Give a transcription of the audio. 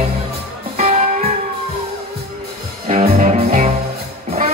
(no speech)